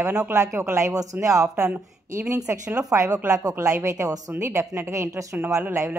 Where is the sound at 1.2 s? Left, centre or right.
Right.